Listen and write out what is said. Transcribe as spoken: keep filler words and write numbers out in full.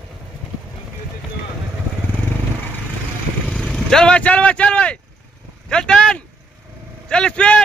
चल भाई चल भाई चल भाई चल टन चल स्पीड।